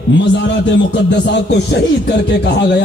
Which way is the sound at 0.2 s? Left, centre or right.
Left.